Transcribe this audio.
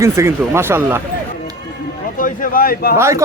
কিনছে কিন্তু মাশাআল্লাহ। ভাই।